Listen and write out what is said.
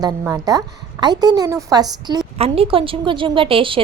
అనమాట. అయితే నేను ఫస్ట్లీ అన్నీ కొంచెం కొంచెంగా టేస్ట్.